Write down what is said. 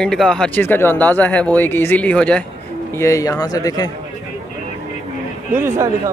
का हर चीज़ का जो अंदाज़ा है वो एक ईजीली हो जाए। ये यहाँ से देखें, दूसरी साइड।